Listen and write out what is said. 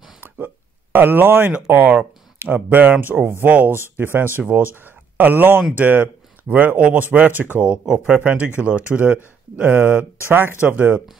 Align our berms or walls, defensive walls, along the almost vertical or perpendicular to the tract of the